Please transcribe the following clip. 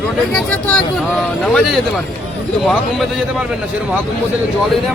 নামাজে যেতে পারবে, কিন্তু মহাকুম্ভে তো যেতে পারবেন না। সেরকম মহাকুম্ভ থেকে জল এনে।